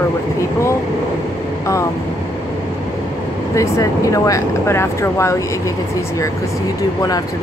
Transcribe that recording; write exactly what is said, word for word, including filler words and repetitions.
With people. Um, they said, you know what, but after a while it gets easier because you do one after the